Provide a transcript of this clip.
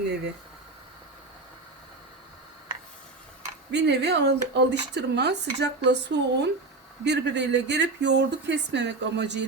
Nevi. Bir nevi alıştırma, sıcakla soğuğun birbiriyle gelip yoğurdu kesmemek amacıyla.